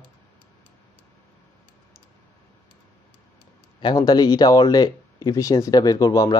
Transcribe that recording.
এখন তাহলে ইটা all day ইফিসিয়েন্সিটা বের করবো আমরা।